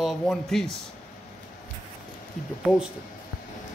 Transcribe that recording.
One piece. Keep you posted.